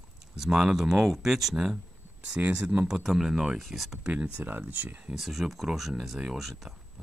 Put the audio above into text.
Z mano domov v peč, ne, 70 imam pa tamle novih iz papirnice Radiči in so že obkrožene za Jožeta.